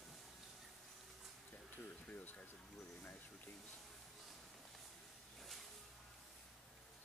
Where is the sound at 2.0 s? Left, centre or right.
Left.